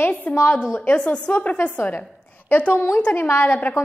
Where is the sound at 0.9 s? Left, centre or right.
Left.